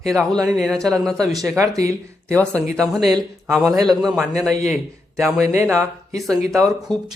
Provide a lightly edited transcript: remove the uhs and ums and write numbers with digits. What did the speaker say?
हे राहुल आणि नैनाच्या लग्नाचा विषय काढतील तेव्हा संगीता म्हणेल, आम्हाला हे लग्न मान्य नाहीये. त्यामुळे नैना ही संगीतावर खूप.